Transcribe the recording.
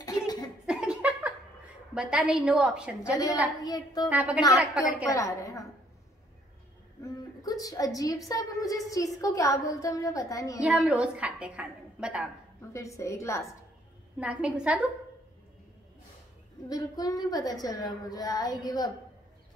बता नहीं, no option, जल्दी बता। ये तो हाँ, पकड़ के रख, पकड़ के रख। आ रहे हैं। हाँ, कुछ अजीब सा है, पर मुझे इस चीज को क्या बोलते हैं मुझे पता नहीं है। ये हम रोज खाते हैं खाने में, बता। फिर से एक लास्ट। नाक में घुसा दूं? बिल्कुल नहीं पता चल रहा मुझे, I give up.